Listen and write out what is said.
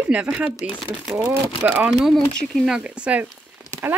I've never had these before, but our normal chicken nuggets. So I